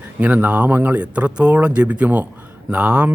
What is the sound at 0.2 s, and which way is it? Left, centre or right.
Speech, centre.